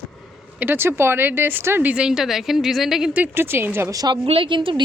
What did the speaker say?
এটা হচ্ছে পরের ড্রেসটা, ডিজাইনটা দেখেন, ডিজাইনটা কিন্তু একটু চেঞ্জ হবে, সবগুলোই কিন্তু।